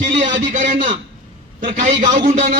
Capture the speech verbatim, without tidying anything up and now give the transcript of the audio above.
केली अधिकाऱ्यांना, तर काही गावगुंडांना.